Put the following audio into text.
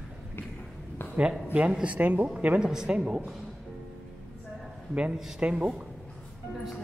Ben jij niet een steenbok? Jij bent toch een steenbok? Ben jij niet een steenbok? Ik ben.